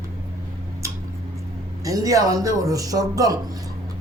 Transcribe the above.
India வந்து ஒரு சொர்க்கம்.